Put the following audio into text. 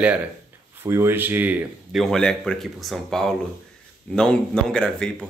Galera, fui hoje, dei um rolê por aqui por São Paulo. Não gravei.